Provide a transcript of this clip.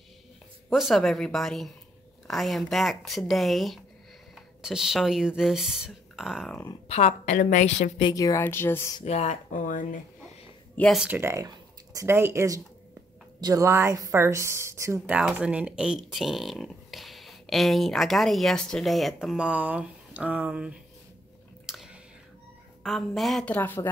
What's up, everybody? I am back today to show you this Pop animation figure I just got on yesterday. Today is July 1st, 2018. And I got it yesterday at the mall. I'm mad that I forgot.